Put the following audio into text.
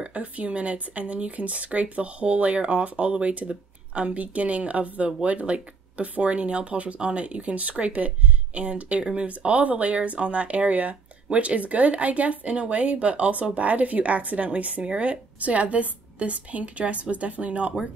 A few minutes, and then you can scrape the whole layer off all the way to the beginning of the wood, like before any nail polish was on it. You can scrape it and it removes all the layers on that area, which is good, I guess, in a way, but also bad if you accidentally smear it. So yeah, this pink dress was definitely not working.